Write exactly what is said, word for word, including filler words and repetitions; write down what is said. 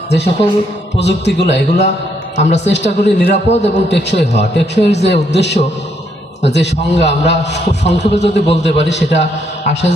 যে সকল প্রযুক্তিগুলো, এগুলা আমরা চেষ্টা করি নিরাপদ এবং টেকসই হওয়া। টেকসইয়ের যে উদ্দেশ্য, যে সংজ্ঞা আমরা খুব সংক্ষেপে যদি বলতে পারি, সেটা আসে।